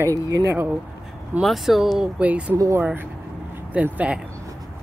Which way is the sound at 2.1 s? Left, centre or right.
Centre.